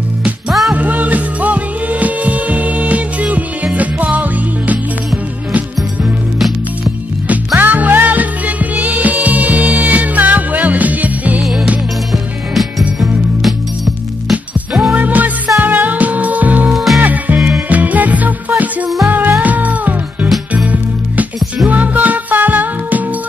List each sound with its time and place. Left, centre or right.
0.5 s music: centre
0.7 s music: right
7.2 s music: right
12.1 s music: centre
14.7 s music: centre
15.0 s music: right
16.7 s music: centre
17.0 s music: right
21.6 s music: right